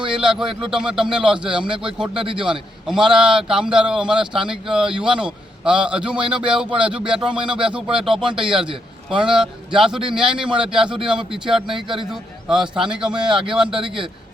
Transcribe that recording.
એ લાખો એટલું તમને લોસ જાય, અમને કોઈ ખોટ નથી જવાની. અમારા કામદારો, અમારા સ્થાનિક યુવાનો હજુ મહિનો બેસવું પડે, હજુ 2-3 મહિનો બેસવું પડે તો પણ તૈયાર છે, પણ જ્યાં સુધી ન્યાય નહીં મળે ત્યાં સુધી અમે પીછેહટ નહીં કરીશું. સ્થાનિક અમે આગેવાન તરીકે.